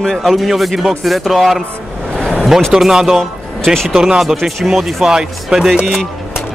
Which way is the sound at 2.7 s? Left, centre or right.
Centre.